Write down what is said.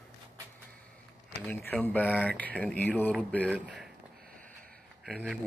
And then come back and eat a little bit, and then